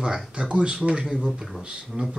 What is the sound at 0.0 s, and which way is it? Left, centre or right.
Speech, right.